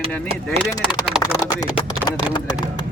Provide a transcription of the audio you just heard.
అని ధైర్యంగా చెప్పిన ముఖ్యమంత్రి మన రేవంత్ రెడ్డి గారు.